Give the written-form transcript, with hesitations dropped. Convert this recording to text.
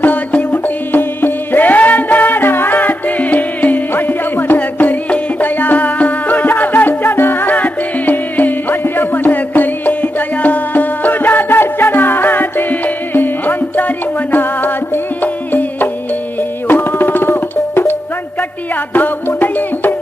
उटी. शेंदराची. अशा मन करी दया. तुझ्या दर्शनाची. अशा मन करी दया. तुझ्या दर्शनाची. अंतरी मनाची हो संकटिया धावून येशील.